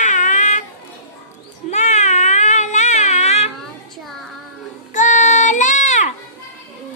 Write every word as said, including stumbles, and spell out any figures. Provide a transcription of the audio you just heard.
माला. कला.